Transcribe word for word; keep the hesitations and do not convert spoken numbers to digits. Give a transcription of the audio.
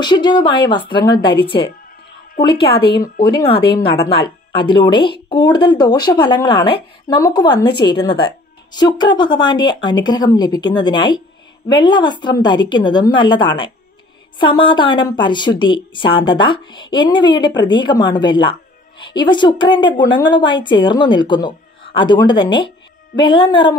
മുഷിഞ്ഞതുമായ വസ്ത്രങ്ങൾ ധരിച്ച് കുളിക്കാതെയും ഒരുങ്ങാതെയും നടന്നാൽ അതിലൂടെ കൂടുതൽ ദോഷഫലങ്ങളാണ് നമുക്ക് വന്നു ചേരുന്നത്. ശുക്രഭഗവാന്റെ അനുഗ്രഹം ലഭിക്കുന്നതിനായി വെള്ള വസ്ത്രം ധരിക്കുന്നതും നല്ലതാണ്. സമാധാനം, പരിശുദ്ധി, ശാന്തത എന്നിവയുടെ പ്രതീകമാണ് വെള്ള. ഇവ ശുക്രന്റെ ഗുണങ്ങളുമായി ചേർന്നു നിൽക്കുന്നു. അതുകൊണ്ട് തന്നെ വെള്ള നിറം.